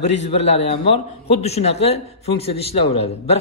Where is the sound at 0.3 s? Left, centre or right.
Centre.